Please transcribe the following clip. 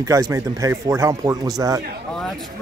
You guys made them pay for it. How important was that? That's